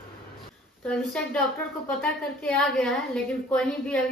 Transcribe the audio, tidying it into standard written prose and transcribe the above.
तो अभिषेक डॉक्टर को पता करके आ गया है, लेकिन कहीं भी अभी।